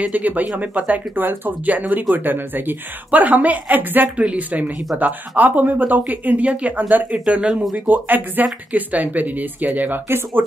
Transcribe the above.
थे कि भाई हमें पता है कि 12 जनवरी को इटर्नल्स आएगी, पर हमें exact release time नहीं पता। आप हमें बताओ कि इंडिया के अंदर इटर्नल मूवी को एग्जैक्ट किस टाइम पे रिलीज किया जाएगा, किस